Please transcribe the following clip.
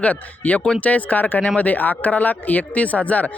39 कारखान्यामध्ये 11,31,000.